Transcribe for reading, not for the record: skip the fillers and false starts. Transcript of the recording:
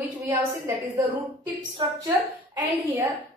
Which we have seen, that is the root tip structure, and here.